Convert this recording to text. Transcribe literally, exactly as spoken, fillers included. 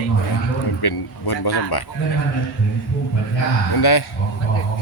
มันเป็นเพิ่นบ่สำบาย ได้มานึกถึงภูมิปัญญา มันได้ ของพ่อของ